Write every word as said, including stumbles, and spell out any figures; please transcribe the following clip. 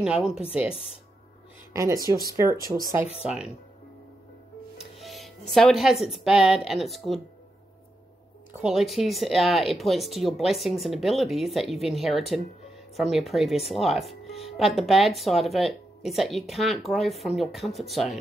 Know and possess, and it's your spiritual safe zone. So it has its bad and its good qualities. Uh, it points to your blessings and abilities that you've inherited from your previous life. But the bad side of it is that you can't grow from your comfort zone.